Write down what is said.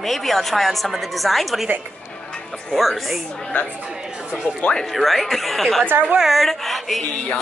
Maybe I'll try on some of the designs. What do you think? Of course. That's the whole point, right? Okay, what's our word?